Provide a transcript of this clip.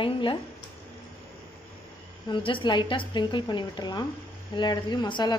டைமில் நம்ம ஜஸ்ட் லைட்டாக ஸ்ப்ரிங்கிள் பண்ணி விட்டுறலாம். எல்லா இடத்துலையும் மசாலா.